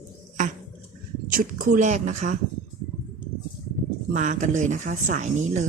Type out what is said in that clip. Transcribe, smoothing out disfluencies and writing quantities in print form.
อ่ะ ชุดคู่แรกนะคะ มากันเลยนะคะ สายนี้เลย